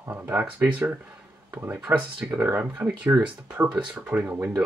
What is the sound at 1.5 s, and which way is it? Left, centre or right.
Speech, right.